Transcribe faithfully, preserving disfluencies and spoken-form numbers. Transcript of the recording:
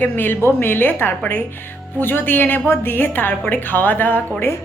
মেলবো, মেলে তারপরে পুজো দিয়ে নেব, দিয়ে তারপরে খাওয়া দাওয়া করে।